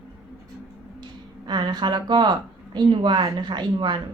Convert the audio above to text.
นะคะ แล้วก็ عنوان นะคะ عنوان.